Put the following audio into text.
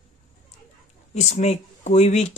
इसमें कोई भी।